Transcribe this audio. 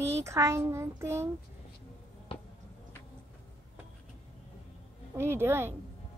Kind of thing. What are you doing?